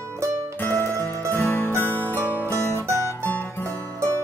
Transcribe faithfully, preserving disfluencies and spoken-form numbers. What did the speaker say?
(no speech)